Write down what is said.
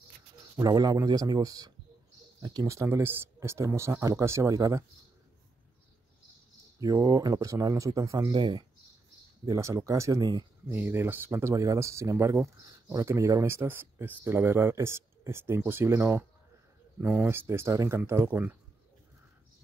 Hola, hola, buenos días amigos. Aquí mostrándoles esta hermosa alocasia variegada. Yo en lo personal no soy tan fan de las alocasias ni de las plantas variegadas. Sin embargo, ahora que me llegaron estas, la verdad es imposible no estar encantado con